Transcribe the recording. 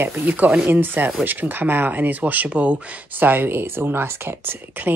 But you've got an insert which can come out and is washable, so it's all nice kept clean.